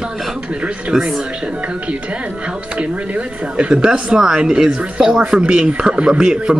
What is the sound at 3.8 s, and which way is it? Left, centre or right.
Speech, centre.